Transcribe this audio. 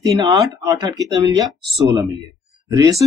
3 8, 8 8 कितना मिल गया, 16 मिल गया। रेशो।